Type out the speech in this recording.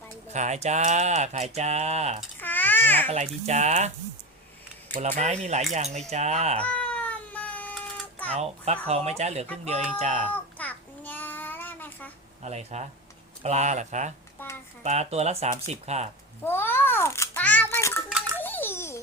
ขายจ้า ขายจ้า ค่ะ รับอะไรดีจ้า ผลไม้มีหลายอย่างเลยจ้า ก็มากับ เอาฟักทองไหมจ้าเหลือครึ่งเดียวเองจ้า กับเนื้อได้ไหมคะ อะไรคะ ปลาเหรอคะ ปลาค่ะ ปลาตัวละ30ค่ะ โอ้ปลามันคือที่